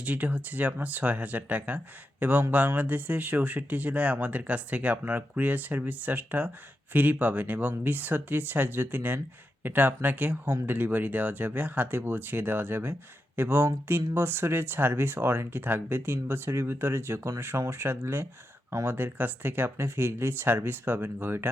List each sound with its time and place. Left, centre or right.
0.0 s speech: right